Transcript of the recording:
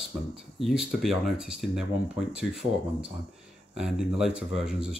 It used to be, I noticed in there 1.24 at one time, and in the later versions has